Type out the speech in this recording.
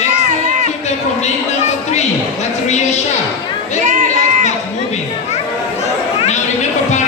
Excellent swim there from lane number 3. That's Ria Shah. Very relaxed but moving. Now remember,